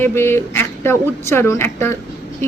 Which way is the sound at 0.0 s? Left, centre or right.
Centre.